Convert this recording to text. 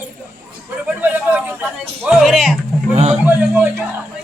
கொண்டு போய் எங்க வைக்கிறது? ஆ. கொண்டு போய் எங்க வைக்கிறது?